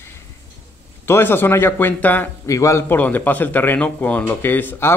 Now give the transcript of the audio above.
Toda esa zona ya cuenta, igual por donde pasa el terreno, con lo que es agua.